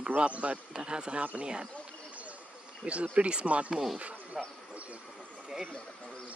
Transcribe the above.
Grub, but that hasn't happened yet, which is a pretty smart move.